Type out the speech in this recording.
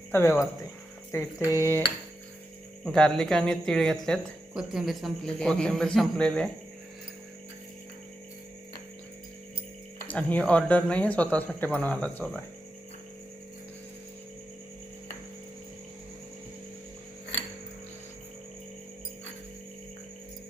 तव्यावरती. ते इथे गार्लिक आणि तीळ घेतलेत. कोथिंबीर संपलेली आहे. कोथिंबीर संपलेली आहे. आणि ही ऑर्डर नाही आहे, स्वतःसाठी बनवायला चालू आहे.